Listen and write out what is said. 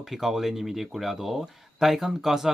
Phikabole nimite kuria toh tai khan Gaza.